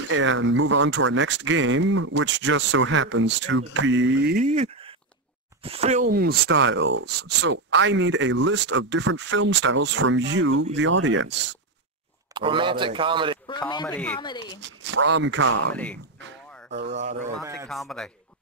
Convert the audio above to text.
And move on to our next game, which just so happens to be film styles. So I need a list of different film styles from you, the audience. Romantic comedy. Comedy. Rom-com. Comedy. Erotic. Romantic comedy.